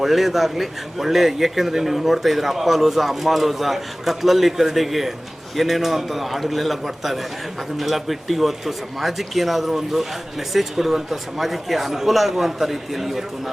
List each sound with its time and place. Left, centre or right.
0.0 s speech: centre